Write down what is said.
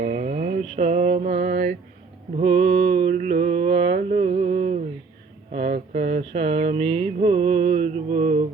আকাশ আমায় ভরলো আলোয়, আকাশ আমি ভরব।